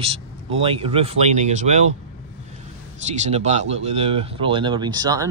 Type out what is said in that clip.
Light roof lining as well. Seats in the back look like they've probably never been sat in.